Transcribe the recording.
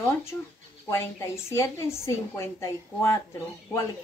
8 47 54.